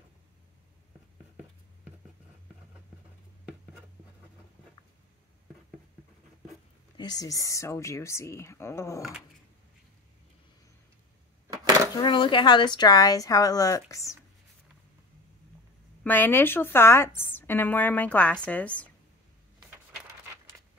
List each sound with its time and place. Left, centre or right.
7.0 s a woman's voice: centre
11.9 s a woman's voice: centre
16.0 s a woman's voice: centre